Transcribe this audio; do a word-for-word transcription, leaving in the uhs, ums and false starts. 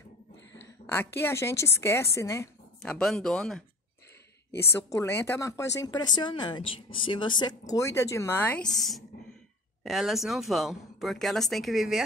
Aqui a gente esquece, né? Abandona. E suculenta é uma coisa impressionante. Se você cuida demais, elas não vão, porque elas têm que viver.